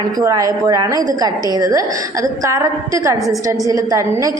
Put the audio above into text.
മണിക്കൂറായപ്പോഴാണ് ഇത് കട്ട് ചെയ്തത്. അത് കറക്റ്റ് കൺസിസ്റ്റൻസിയിൽ തന്നെ.